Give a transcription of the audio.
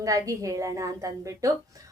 ಹಂಗಾಗಿ ಹೇಳೋಣ ಅಂತ ಅಂದ್ಬಿಟ್ಟು.